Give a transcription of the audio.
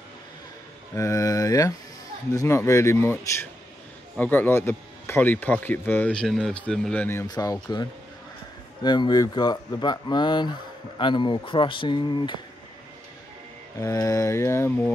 Yeah, there's not really much. I've got like the Polly Pocket version of the Millennium Falcon. Then we've got the Batman, Animal Crossing. Yeah, more.